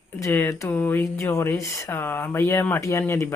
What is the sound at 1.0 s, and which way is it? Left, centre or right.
Speech, left.